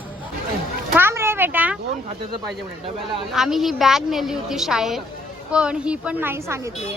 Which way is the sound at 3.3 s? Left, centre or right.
Centre.